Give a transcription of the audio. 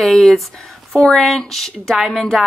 Shades 4-inch Diemond